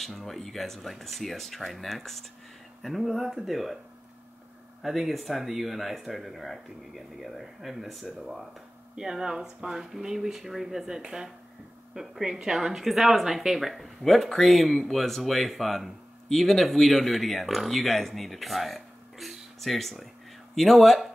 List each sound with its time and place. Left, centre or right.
0.0 s a woman's voice: centre
4.8 s a woman's voice: centre
8.9 s a woman's voice: centre